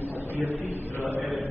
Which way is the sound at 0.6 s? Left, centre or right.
Left.